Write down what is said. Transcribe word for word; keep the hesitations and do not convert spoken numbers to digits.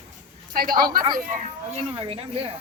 ใครก็ออกมาซื้อ เอาเย็นหน่อยไปน้ำเด้อ